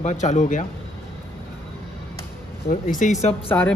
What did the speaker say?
बाद चालू हो गया। तो ऐसे ही सब सारे।